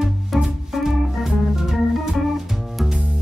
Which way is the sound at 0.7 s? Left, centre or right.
Centre.